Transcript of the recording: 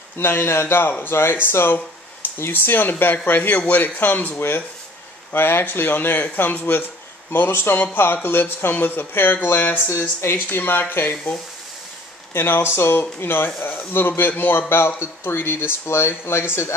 $99, all right? So you see on the back right here what it comes with. All right, actually on there it comes with MotorStorm Apocalypse, come with a pair of glasses, HDMI cable, and also, you know, a little bit more about the 3D display. Like I said,